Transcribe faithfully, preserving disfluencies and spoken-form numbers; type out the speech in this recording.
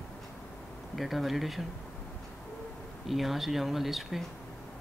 Data validation, यहाँ से जाऊँगा लिस्ट पे।